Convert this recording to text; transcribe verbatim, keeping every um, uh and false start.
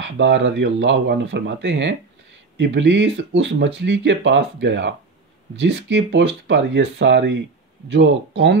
अहबार रज़ी अल्लाहु अन्हु फरमाते हैं, इबलीस उस मछली के पास गया जिसकी पुश्त पर ये सारी जो कौम।